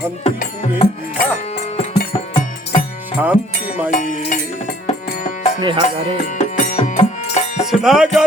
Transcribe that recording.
শান্তিপুরে শান্তি মায়ে স্নেহাগারে। স্নেহাগারে।